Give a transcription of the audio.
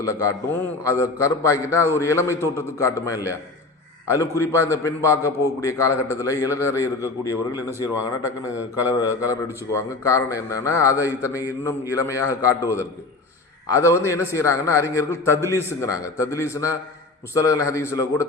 காட்டும். அதை கருப்பாக்கிட்டா அது ஒரு இளமை தோற்றத்துக்கு காட்டுமா இல்லையா? அதில் குறிப்பாக இந்த பெண் பார்க்க போகக்கூடிய காலகட்டத்தில் இளநரை இருக்கக்கூடியவர்கள் என்ன செய்வாங்கன்னா டக்குன்னு கலர் அடிச்சுக்குவாங்க. காரணம் என்னன்னா அதை தன்னை இன்னும் இளமையாக காட்டுவதற்கு. அதை வந்து என்ன செய்கிறாங்கன்னா அறிஞர்கள் தத்லீஸுங்கிறாங்க. தத்லீஸ்னா முஸ்தலஹ் ஹதீஸில் கூட